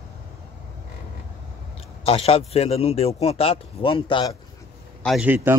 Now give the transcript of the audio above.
A chave fenda não deu contato. Vamos tá ajeitando.